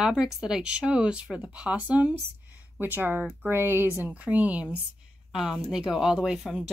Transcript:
Fabrics that I chose for the possums, which are grays and creams, they go all the way from